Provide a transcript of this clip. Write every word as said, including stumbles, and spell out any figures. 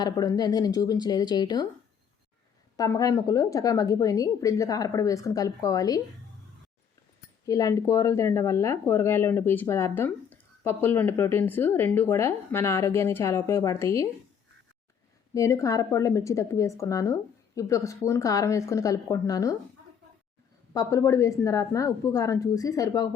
కారపొడి ఉంది, అందుకే నేను చూపించలేదు చేయటం. తమ్మకాయ ముక్కలు చక్కగా మగ్గిపోయినాయి. ఇప్పుడు ఇందులో కారపొడి వేసుకుని కలుపుకోవాలి. ఇలాంటి కూరలు తినడం వల్ల కూరగాయల్లో ఉండే పీచు పదార్థం, పప్పుల్లో ఉండే ప్రోటీన్స్ రెండు కూడా మన ఆరోగ్యానికి చాలా ఉపయోగపడతాయి. నేను కారపొడిలో మిర్చి తక్కువ వేసుకున్నాను. ఇప్పుడు ఒక స్పూన్ కారం వేసుకుని కలుపుకుంటున్నాను. పప్పుల పొడి వేసిన తర్వాత ఉప్పు కారం చూసి సరిపోక.